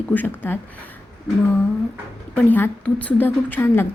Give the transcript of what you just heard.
शकतात. मग पण ह्यात दूधसुद्धा खूप छान लागतं.